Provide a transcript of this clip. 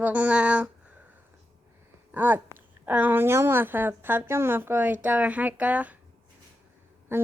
먹나요? 너무 아파요. 밥 좀 먹고 이따가 할까요?